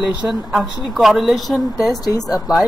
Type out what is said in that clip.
Actually, correlation test is applied.